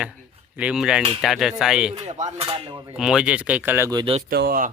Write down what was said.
લીમડાની ટાઢ સાયે મોજ જ કંઈક અલગ હોય દોસ્તો.